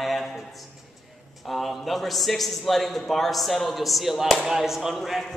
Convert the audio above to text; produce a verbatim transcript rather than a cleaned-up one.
Athletes. Um, number six is letting the bar settle. You'll see a lot of guys unrack.